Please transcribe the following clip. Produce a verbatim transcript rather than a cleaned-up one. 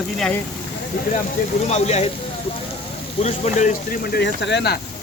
भगिनी आहे, इकडे आमचे गुरुमाऊली आहेत, पुरुष मंडळी, स्त्री मंडळी, ह्या सगळ्यांना.